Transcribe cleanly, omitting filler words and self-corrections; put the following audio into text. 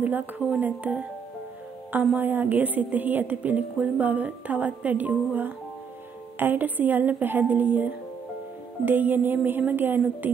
කඳුලක් හෝ නැත. අමායාගේ සිතෙහි ඇති පිළිකුල් බව තවත් වැඩි වූවා. ඇයට සියල්ල පැහැදිලිය. දෙයියනේ මෙහෙම ගෑනුත්.